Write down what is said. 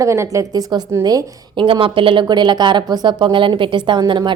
వినట్లేదు, తీసుకొస్తుంది. ఇంకా మా పిల్లలకు కూడా ఇలా కారపూస పొంగలని పెట్టిస్తా ఉందన్నమాట.